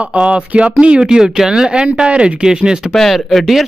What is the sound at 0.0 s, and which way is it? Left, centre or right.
Speech, right.